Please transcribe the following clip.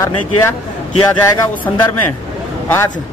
नहीं किया जाएगा। उस संदर्भ में आज।